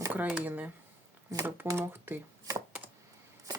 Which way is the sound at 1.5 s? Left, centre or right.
Right.